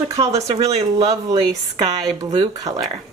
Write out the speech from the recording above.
I call this a really lovely sky blue color.